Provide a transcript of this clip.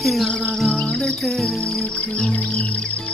が流れてゆく。